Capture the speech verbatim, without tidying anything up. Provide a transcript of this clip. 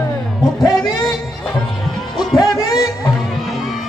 उत्थे भी उत्थे भी।